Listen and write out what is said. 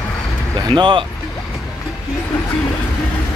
لهنا.